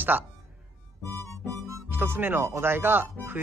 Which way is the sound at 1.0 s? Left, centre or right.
Right.